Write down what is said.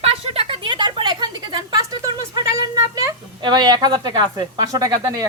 500 টাকা দিয়ে তারপর এখান থেকে যান। 5টা তরমুজ ফাটালেন না আপনি? এ ভাই 1000 টাকা আছে, 500 টাকা দেন, এই।